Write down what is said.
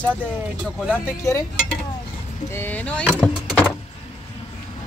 ¿De chocolate quiere? No, ahí.